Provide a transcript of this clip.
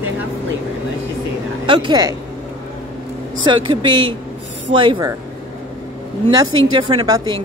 They have flavor, let's just say that. Okay. So it could be flavor. Nothing different about the